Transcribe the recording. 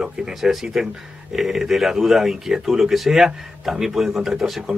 Los que necesiten de la duda, inquietud, lo que sea, también pueden contactarse con